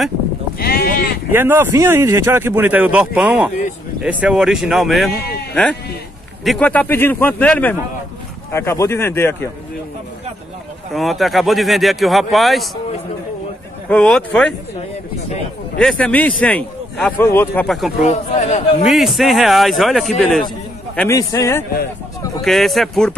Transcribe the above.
E é novinho ainda, gente. Olha que bonito aí o Dorpão, ó. Esse é o original mesmo, né? De quanto tá pedindo quanto nele, meu irmão? Acabou de vender aqui, ó. Pronto, acabou de vender aqui o rapaz. Foi o outro, foi? Esse é 1.100. Ah, foi o outro que o rapaz comprou. R$ 1.100, olha que beleza. É 1.100, é? Porque esse é puro.